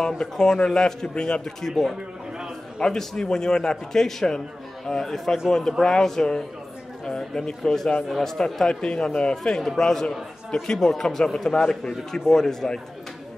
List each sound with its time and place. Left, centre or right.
0.2 s a man's voice: centre
1.6 s a man's voice: centre
9.4 s a man's voice: centre